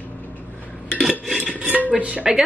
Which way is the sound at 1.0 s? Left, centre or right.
Centre.